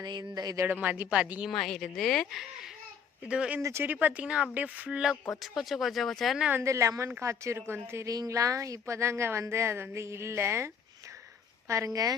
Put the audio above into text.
இதோட மதிப்பு அதிகமாகிடுது. இந்த செடி பார்த்திங்கன்னா அப்படியே ஃபுல்லாக கொச்ச கொச்ச கொச்ச கொச்சன்னு வந்து லெமன் காய்ச்சிருக்கும் தெரியுங்களா? இப்போதாங்க வந்து அது வந்து இல்லை பாருங்க.